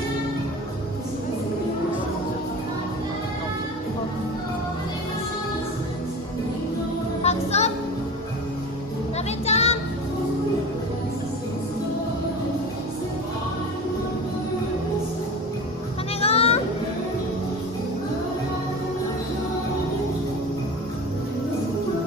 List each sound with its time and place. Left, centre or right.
7.2 s music: left
9.5 s music: left
16.2 s a sound: left